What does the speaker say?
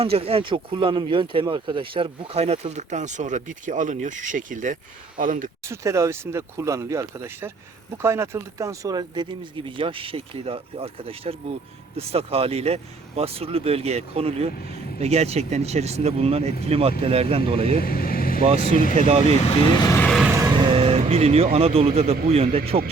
Ancak en çok kullanım yöntemi arkadaşlar, bu kaynatıldıktan sonra bitki alınıyor, şu şekilde alındık. Su tedavisinde kullanılıyor arkadaşlar. Bu kaynatıldıktan sonra dediğimiz gibi yaş şekli de arkadaşlar, bu ıslak haliyle basurlu bölgeye konuluyor ve gerçekten içerisinde bulunan etkili maddelerden dolayı basuru tedavi ettiği biliniyor. Anadolu'da da bu yönde çok.